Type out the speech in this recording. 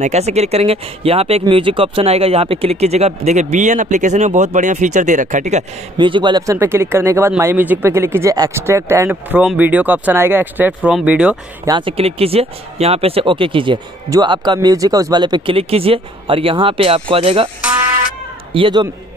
है। कैसे क्लिक करेंगे, यहाँ पे एक म्यूजिक का ऑप्शन आएगा, यहाँ पे क्लिक कीजिएगा। देखिए BN application में बहुत बढ़िया फीचर दे रखा है, ठीक है। म्यूजिक वाले ऑप्शन पे क्लिक करने के बाद my music पे क्लिक कीजिए, extract and from video का ऑप्शन आएगा, extract from video, यहाँ से क्लिक कीजिए, यहाँ पे से ओके कीजिए। जो आपका म्यूजिक है उस वाले पे क्लिक कीजिए और यहाँ पे आपको आ जाएगा ये जो।